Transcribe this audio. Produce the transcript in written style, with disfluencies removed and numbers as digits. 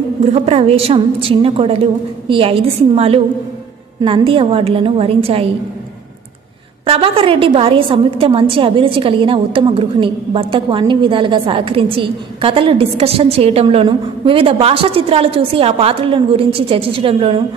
గృహప్రవేశం, చిన్న కోడలు ఈ 5 సినిమాలు నంది అవార్డులను వరించాయి. ప్రభాకర్ రెడ్డి భార్య సంయుక్త మంచి అభిరుచి కలిగిన ఉత్తమ గృహిణి. భర్తకు అన్ని విధాలుగా సహకరించి కథలు డిస్కషన్ చేయడంలోనూ, వివిధ భాషా చిత్రాలు చూసి ఆ పాత్రలను గురించి చర్చించడంలోనూ.